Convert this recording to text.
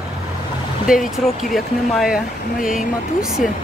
9 років, як немає моєї матусі.